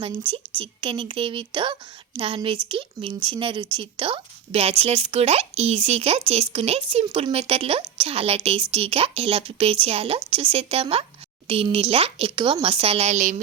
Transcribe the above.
మంచి చిక్కని గ్రేవీతో, నాన్ వెజ్కి మించిన రుచితో, బ్యాచిలర్స్ కూడా ఈజీగా చేసుకునే సింపుల్ మెథడ్లో చాలా టేస్టీగా ఎలా ప్రిపేర్ చేయాలో చూసేద్దామా? దీనిలా ఎక్కువ మసాలాలేమి.